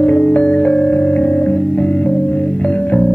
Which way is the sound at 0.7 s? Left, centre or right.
Centre.